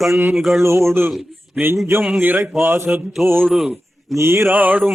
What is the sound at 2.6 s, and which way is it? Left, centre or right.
Mantra, right.